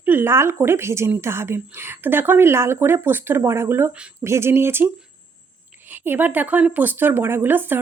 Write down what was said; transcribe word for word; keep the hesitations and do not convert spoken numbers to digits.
লাল করে ভেজে নিতে হবে। তো দেখো, আমি লাল করে পোস্তর বড়াগুলো ভেজে নিয়েছি। এবার দেখো, আমি পোস্তর বড়াগুলো।